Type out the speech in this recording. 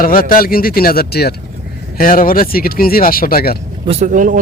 তারপর তেল কিনছি 3000 টাকার, হেয়ার পরে টিকিট কিনছি 500 টাকার। বুঝতে।